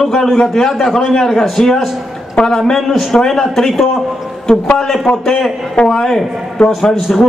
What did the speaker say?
Ρούγαλου για 30 χρόνια εργασίας παραμένουν στο 1 τρίτο του πάλε ποτέ ΟΑΕ, του Ασφαλιστικού.